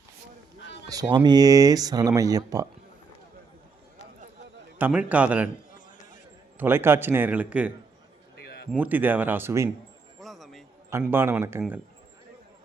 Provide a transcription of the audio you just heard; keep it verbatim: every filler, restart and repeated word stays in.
சுவாமியே சரணமையப்பா. தமிழ் காதலன் தொலைக்காட்சி நேயர்களுக்கு மூர்த்தி தேவராசுவின் அன்பான வணக்கங்கள்.